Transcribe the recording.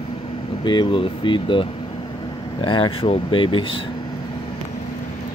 They'll be able to feed the actual babies.